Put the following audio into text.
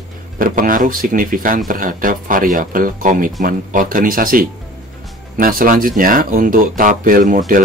Berpengaruh signifikan terhadap variabel komitmen organisasi. Nah, selanjutnya untuk tabel model.